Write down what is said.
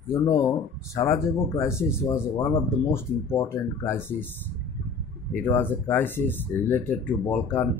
You know, Sarajevo crisis was one of the most important crises. It was a crisis related to Balkan.